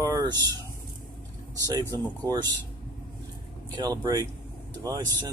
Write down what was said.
Save them, of course. Calibrate device.